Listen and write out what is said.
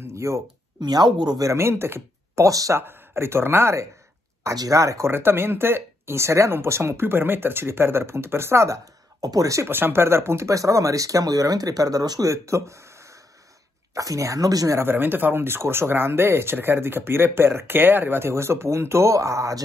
Io mi auguro veramente che possa ritornare a girare correttamente. In Serie A non possiamo più permetterci di perdere punti per strada, oppure sì, possiamo perdere punti per strada, ma rischiamo di veramente di perdere lo scudetto. A fine anno bisognerà veramente fare un discorso grande e cercare di capire perché arrivati a questo punto a